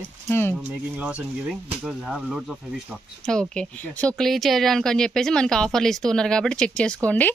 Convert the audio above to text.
Making loss and giving because have loads of heavy stocks. Okay, so clear చేయడానికి అని చెప్పేసి మనకి ఆఫర్లు ఇస్తున్నారు కాబట్టి చెక్ చేసుకోండి.